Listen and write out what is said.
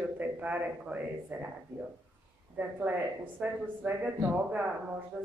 Te pare koje je zaradio. Dakle, u svetlu svega toga možda